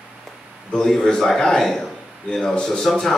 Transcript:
Believers like I am, you know. So sometimes.